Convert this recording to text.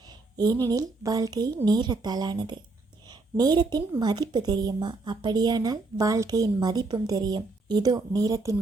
ஏனெனில் வாழ்க்கை நேரத்தாலானது. நேரத்தின் மதிப்பு தெரியுமா? அப்படியானால் வாழ்க்கையின் மதிப்பும் தெரியும். இதோ நேரத்தின்.